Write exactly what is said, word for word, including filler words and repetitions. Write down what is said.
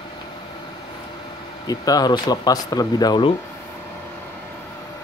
Kita harus lepas terlebih dahulu.